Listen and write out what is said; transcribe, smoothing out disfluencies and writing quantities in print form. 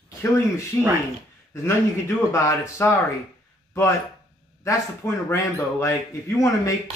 killing machine. Right. There's nothing you can do about it. Sorry. But that's the point of Rambo. Like, if you want to make